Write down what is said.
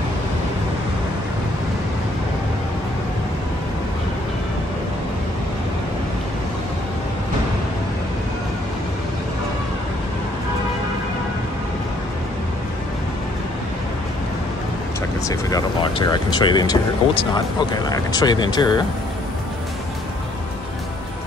Check and see if we got it locked here. I can show you the interior. Oh, it's not. Okay, I can show you the interior.